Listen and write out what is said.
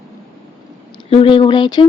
လူတွေကိုလည်းကျွေး